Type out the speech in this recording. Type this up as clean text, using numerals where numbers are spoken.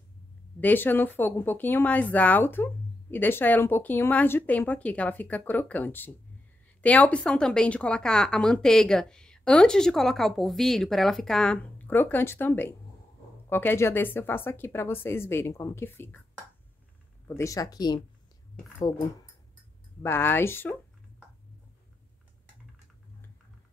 Deixa no fogo um pouquinho mais alto e deixa ela um pouquinho mais de tempo aqui, que ela fica crocante. Tem a opção também de colocar a manteiga antes de colocar o polvilho, para ela ficar crocante também. Qualquer dia desse eu faço aqui para vocês verem como que fica. Vou deixar aqui o fogo baixo.